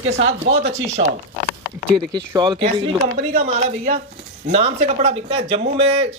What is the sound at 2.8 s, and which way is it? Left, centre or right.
Speech, right.